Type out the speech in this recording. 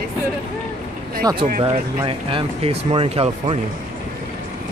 It's not so bad. My aunt pays more in California.